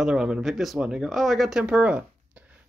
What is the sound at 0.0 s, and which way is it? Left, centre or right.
Speech, centre.